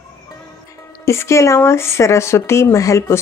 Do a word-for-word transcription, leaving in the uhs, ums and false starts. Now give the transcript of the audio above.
इसके अलावा सरस्वती महल।